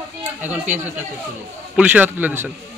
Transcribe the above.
এখন পিএসের কাছে তুলে। পুলিশের হাতে তুলে দিয়েছেন।